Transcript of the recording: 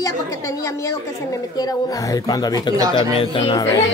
Porque tenía miedo que se me metiera una. Ay, cuando ha visto que te mete una vez.